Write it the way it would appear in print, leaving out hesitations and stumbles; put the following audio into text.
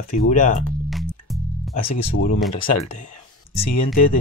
Figura hace que su volumen resalte. Siguiente.